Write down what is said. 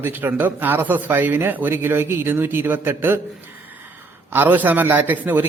വർദ്ധിച്ചിട്ടുണ്ട്. RSS 5-ന് ഒരു കിലോയ്ക്ക് 228, 60% ലാറ്റക്സിന് ഒരു